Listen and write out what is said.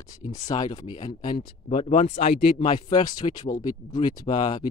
inside of me. But once I did my first ritual with